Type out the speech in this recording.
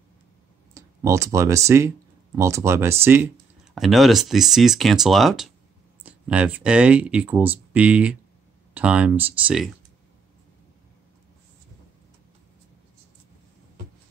Multiply by C, multiply by C. I notice these C's cancel out, and I have A equals B times C.